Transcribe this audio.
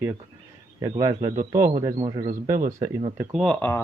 Як везли до того, десь може розбилося і натекло. А